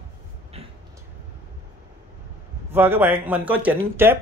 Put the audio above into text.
Và các bạn, mình có chỉnh treble.